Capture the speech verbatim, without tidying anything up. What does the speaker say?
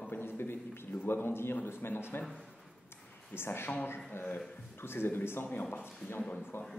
Accompagner ce bébé. Et puis il le voit grandir de semaine en semaine. Et ça change euh, tous ces adolescents, et en particulier, encore une fois,